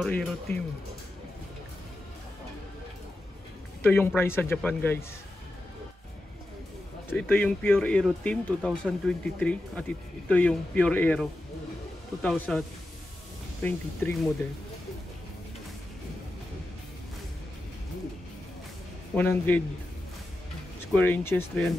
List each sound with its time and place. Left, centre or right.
0.0 s speech: centre
0.5 s speech: left
3.8 s a man's voice: centre
7.1 s speech: centre
13.7 s a man's voice: centre
19.1 s a man's voice: centre
20.9 s a man's voice: centre